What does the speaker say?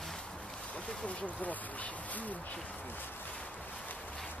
Вот это уже взрослые щенки, им 6 месяцев.